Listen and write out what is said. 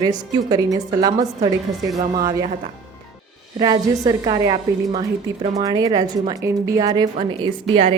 Rescue કરીને સલામત સ્થળે ખસેડવામાં આવ્યા હતા. રાજ્ય સરકારે આપેલી માહિતી પ્રમાણે રાજ્યમાં એનડીઆરએફ અને એસડીઆરએફ.